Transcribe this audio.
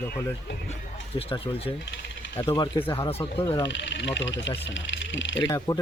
দখলের চেষ্টা চলছে। এতবার কেসে হারা সত্ত্বেও এরা নত হতে চাচ্ছে না। হ্যাঁ, কোর্টে।